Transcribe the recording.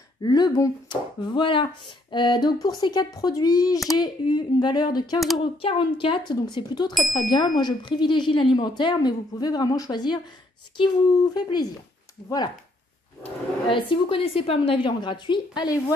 Le bon. Voilà. Donc pour ces 4 produits, j'ai eu une valeur de 15,44 €. Donc c'est plutôt très très bien. Moi je privilégie l'alimentaire, mais vous pouvez vraiment choisir ce qui vous fait plaisir. Voilà. Si vous ne connaissez pas mon avis en gratuit, allez voir.